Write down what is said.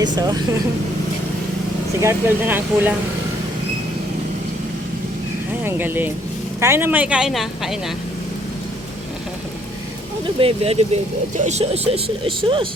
So, si Garfield na lang ang kulang. Ay, ang galing. Kain na, May. Kain na. Kain na. Ano, baby? Ano, baby? Sus, sus, sus, sus.